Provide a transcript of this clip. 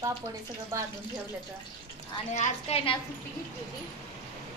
पापड हे सगळं बांधून ठेवलं तर. आणि आज काय नाही, आज सुट्टी घेतली होती.